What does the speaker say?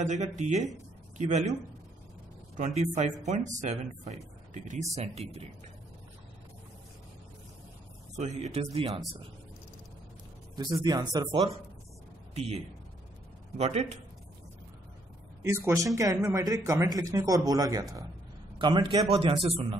आ जाएगा TA की value 25.75 degree centigrade. So it is the answer. This is the answer for TA. Got it? इस question के and में my dear comment लिखने को और बोला गया था। कमेंट क्या है, बहुत ध्यान से सुनना।